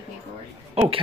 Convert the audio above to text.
Paperwork. Oh,